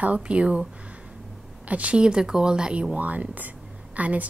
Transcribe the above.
Help you achieve the goal that you want. And it's